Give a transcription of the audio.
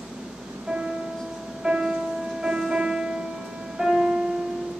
(no speech)